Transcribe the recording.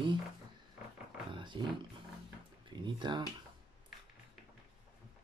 Así, finita.